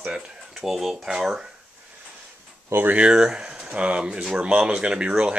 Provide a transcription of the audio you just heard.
That 12 volt power. Over here is where Mama's going to be real